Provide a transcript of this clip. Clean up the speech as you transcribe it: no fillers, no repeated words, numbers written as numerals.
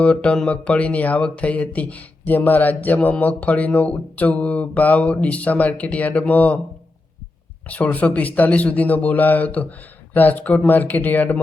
Ton મગફળીની આવક થઈ હતી. જેમાં રાજ્યમાં મગફળીનો ઉચ્ચ ભાવ ડીસા માર્કેટ યાર્ડમાં 1645 સુધીનો બોલાયો હતો. રાજકોટ માર્કેટ યાર્ડમાં.